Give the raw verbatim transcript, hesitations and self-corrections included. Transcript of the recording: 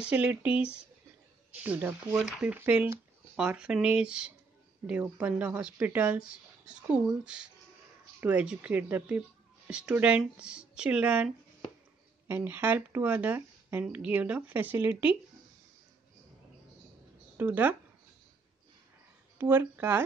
Facilities to the poor people, orphanage. They open the hospitals, schools to educate the peop- students, children, and help to other and give the facility to the poor caste.